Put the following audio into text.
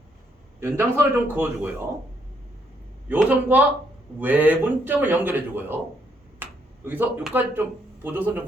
연장선을 좀 그어주고요. 요 점과 외분점을 연결해주고요. 여기서 여기까지 좀 보조선 좀.